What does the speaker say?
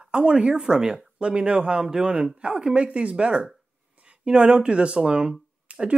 I want to hear from you. Let me know how I'm doing and how I can make these better. You know, I don't do this alone. I do